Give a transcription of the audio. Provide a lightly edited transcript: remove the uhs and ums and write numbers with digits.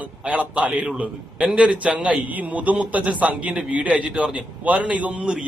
അയാളെ തലയിലുള്ളത്. എന്റെ ഒരു ചങ്ങായി ഈ മുതുമുത്തച്ഛൻ സംഖ്യന്റെ വീഡിയോ അയച്ചിട്ട് പറഞ്ഞ്, വരുണ ഇതൊന്ന്.